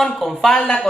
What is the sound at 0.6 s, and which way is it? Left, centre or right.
Speech, left.